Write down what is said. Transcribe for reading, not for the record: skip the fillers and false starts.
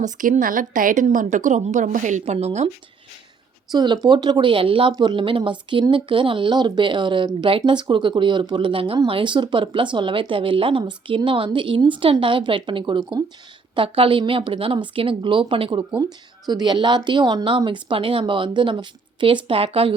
நம்ம ஸ்கின் நல்லா டைட்டன் பண்ணுறதுக்கு ரொம்ப ரொம்ப ஹெல்ப் பண்ணுங்க. ஸோ இதில் போட்டுறக்கூடிய எல்லா பொருளுமே நம்ம ஸ்கின்னுக்கு நல்ல ஒரு பிரைட்னஸ் கொடுக்கக்கூடிய ஒரு பொருள் தாங்க. மைசூர் பருப்புலாம் சொல்லவே தேவையில்லை, நம்ம ஸ்கின்னை வந்து இன்ஸ்டண்ட்டாகவே பிரைட் பண்ணி கொடுக்கும். தக்காளியுமே அப்படி தான் நம்ம ஸ்கின்னை க்ளோ பண்ணி கொடுக்கும். ஸோ இது எல்லாத்தையும் ஒன்றா மிக்ஸ் பண்ணி நம்ம வந்து நம்ம ஃபேஸ் பேக்காக.